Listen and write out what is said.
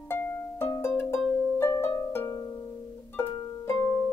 (no speech)